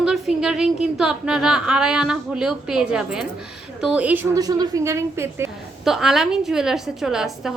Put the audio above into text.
সুন্দর finger ring কিন্তু আপনারা 2.5 আনা হলেও পেয়ে যাবেন। তো এই সুন্দর সুন্দর ফিঙ্গার রিং পেতে তো আলামিন জুয়েলার্সে চলে আসতে হবে।